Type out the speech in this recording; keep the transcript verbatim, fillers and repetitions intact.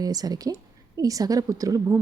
అయ్యేసరికి ఈ సగరపుత్రులు భూమి.